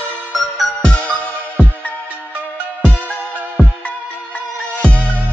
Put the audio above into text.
(no speech)